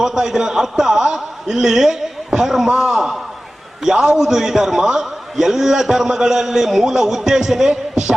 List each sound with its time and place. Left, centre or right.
0.0 s a man's voice: centre